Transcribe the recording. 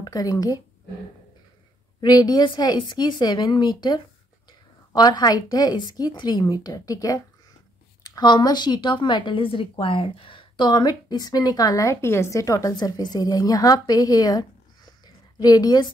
करेंगे। रेडियस है इसकी 7 मीटर और हाइट है इसकी 3 मीटर, ठीक है। How much sheet of metal is required, तो हमें इसमें निकालना है TSA, total surface area. यहाँ पे हेयर रेडियस।